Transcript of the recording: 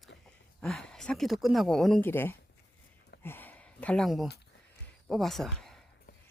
아, 산기도 끝나고 오는 길에 달랑무 뽑아서.